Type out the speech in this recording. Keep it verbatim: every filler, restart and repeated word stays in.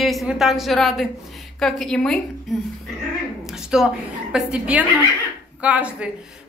Надеюсь, вы также рады, как и мы, что постепенно каждый